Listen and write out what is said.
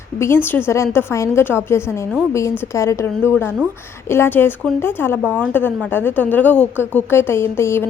Beans చూసారా ఎంత ఫైన్గా చాప్ చేశాను నేను. బీన్స్, క్యారెట్ రెండు కూడాను ఇలా చేసుకుంటే చాలా బాగుంటుంది అనమాట. అదే తొందరగా కుక్ అవుతాయి, ఎంత ఈవెన్.